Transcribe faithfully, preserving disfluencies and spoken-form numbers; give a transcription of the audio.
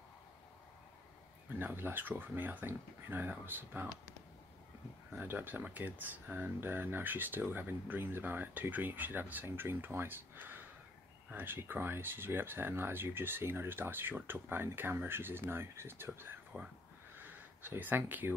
And that was the last straw for me, I think. You know, that was about, uh, to upset my kids, and uh, now she's still having dreams about it. Two dreams, she'd have the same dream twice. Uh, she cries, she's really upset, and like, as you've just seen, I just asked if she wanted to talk about it in the camera. She says no, because it's too upsetting for her. So thank you.